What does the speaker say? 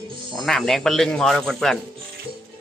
น้ำแดงปะลึงพอแล้วเปื้อนๆ